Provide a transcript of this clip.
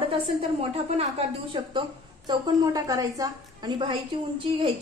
आवडत असेल तर मोठा पण आकार देऊ शकतो. चौकोन मोठा करायचा आणि बाहीची उंची घ्यायची.